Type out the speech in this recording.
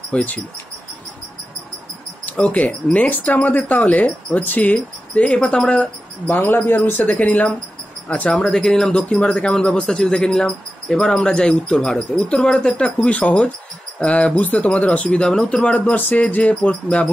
হয়েছিল। ওকে, নেক্সট আমাদের তাহলে হচ্ছে, এবার তো আমরা বাংলা, বিহার, উড়িষ্যা দেখে নিলাম। আচ্ছা, আমরা দেখে নিলাম দক্ষিণ ভারতে কেমন ব্যবস্থা ছিল দেখে নিলাম। এবার আমরা যাই উত্তর ভারতে। উত্তর ভারতেরটা খুবই সহজ, বুঝতে তোমাদের অসুবিধা হবে না। উত্তর ভারতবর্ষে যে